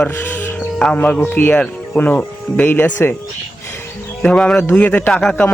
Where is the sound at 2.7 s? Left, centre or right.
Left.